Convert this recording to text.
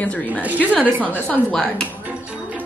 It's a rematch. Choose another song. That song's whack.